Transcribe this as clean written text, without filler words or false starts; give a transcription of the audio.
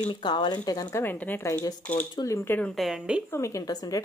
మీకు కావాలంటే కనుక వెంటనే ట్రై చేసుకోవచ్చు. లిమిటెడ్ ఉంటాయండి. సో మీకు ఇంట్రెస్ట్ ఉంటే.